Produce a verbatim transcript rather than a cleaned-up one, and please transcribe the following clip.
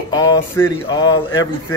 All city, all everything.